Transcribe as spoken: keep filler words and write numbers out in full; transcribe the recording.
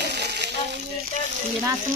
Lina.